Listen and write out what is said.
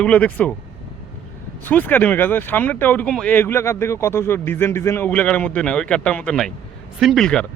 এগুলো দেখছো switch cutting কাছে সামনেরটা ওইরকম, এগুলো কার দেখে কত ডিজাইন ডিজাইন ওগুলো কারের মধ্যে নাই, ওই কারটার মধ্যে নাই, সিম্পল কার।